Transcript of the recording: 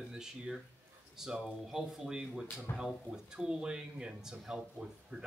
This year. So hopefully with some help with tooling and some help with production.